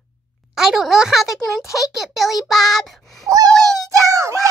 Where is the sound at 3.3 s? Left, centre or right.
Right.